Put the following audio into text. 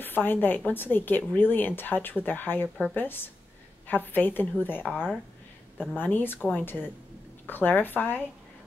Find that once they get really in touch with their higher purpose, have faith in who they are, the money's going to clarify.